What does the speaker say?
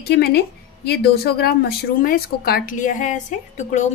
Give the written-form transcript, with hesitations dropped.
देखिए मैंने ये 200 ग्राम मशरूम है, इसको काट लिया है ऐसे टुकड़ों।